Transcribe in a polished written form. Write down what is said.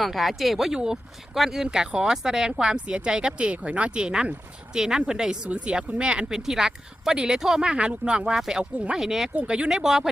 องค่ะเจบ่อยู่ก่อนอื่นก็ขอแสดงความเสียใจกับเจข่อยเนาะเจนั่นเจนั่นเพิ่นได้สูญเสียคุณแม่อันเป็นที่รักพอดีเลยโทรมาหาลูกน้องว่าไปเอากุ้งมาให้แหน่กุ้งก็อยู่ในบ่อพอ